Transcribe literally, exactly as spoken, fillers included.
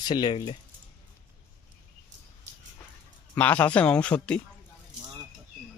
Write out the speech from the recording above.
ছেলে হইলে মাছ আছে মামু সত্যি?